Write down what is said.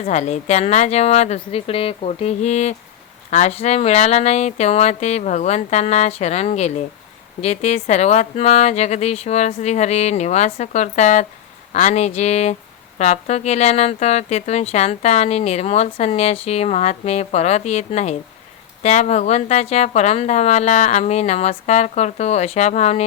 झाले. त्यांना जेव्हा दुसरीकडे कोठेही आश्रय मिळाला नाही, तेव्हा ते भगवंतांना शरण गेले, जेथे सर्वात्मा जगदीश्वर श्रीहरी निवास करतात आणि जे प्राप्त केल्यानंतर तेथून शांत आणि निर्मल संन्यासी महात्मे परत येत नाहीत, त्या भगवंताच्या परमधामाला आम्ही नमस्कार करतो. अशा भावने.